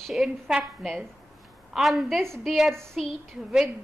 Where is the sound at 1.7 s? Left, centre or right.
Centre.